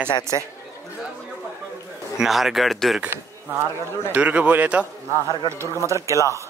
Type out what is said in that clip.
शायद से नाहरगढ़ दुर्ग। नाहरगढ़ दुर्ग बोले तो नाहरगढ़ दुर्ग मतलब किला।